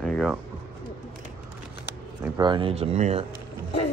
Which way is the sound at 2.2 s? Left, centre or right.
Centre.